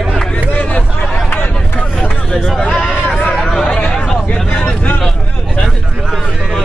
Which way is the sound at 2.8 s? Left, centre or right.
Left.